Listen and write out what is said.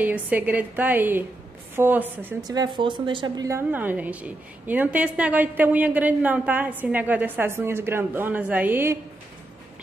O segredo tá aí. Força. Se não tiver força, não deixa brilhar não, gente. E não tem esse negócio de ter unha grande não, tá? Esse negócio dessas unhas grandonas aí.